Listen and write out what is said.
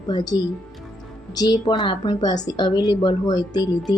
ભાજી જે પણ આપણી પાસે અવેલેબલ હોય તે લીધી.